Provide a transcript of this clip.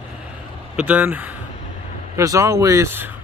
But then there's always